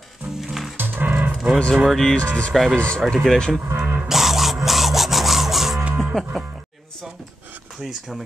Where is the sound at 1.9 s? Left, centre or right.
Centre.